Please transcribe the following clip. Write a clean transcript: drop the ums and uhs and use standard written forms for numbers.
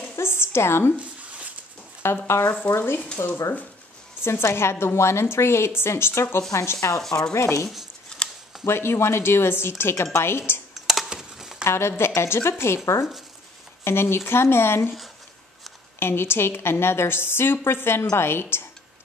The stem of our four-leaf clover, since I had the 1 3/8 inch circle punch out already, what you want to do is you take a bite out of the edge of a paper, and then you come in and you take another super thin bite.